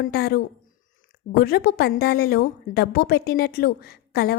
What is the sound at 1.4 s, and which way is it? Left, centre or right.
A woman's voice, left.